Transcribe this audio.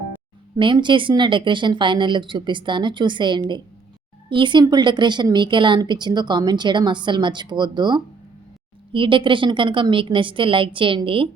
మేము చేసిన decoration final look చూపిస్తాను, చూసేయండి. ఈ సింపుల్ డెకరేషన్ మీకు ఎలా అనిపించిందో కామెంట్ చేయడం అస్సలు మర్చిపోవద్దు. ఈ డెకరేషన్ కనుక మీకు నచ్చితే లైక్ చేయండి.